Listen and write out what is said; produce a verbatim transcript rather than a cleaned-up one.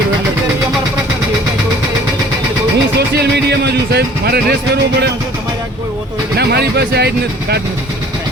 એટલે એ અમારો પ્રશ્ન છે, એવું કાંઈ ચોવીસ એવું નથી કે ચોવીસ હું સોશિયલ મીડિયામાં છું સાહેબ, મારે ડ્રેસ પહેરવો પડે? તમારે આ કોઈ ઓથોરિટી ના, મારી પાસે આજ નથી, કાર્ડ નથી.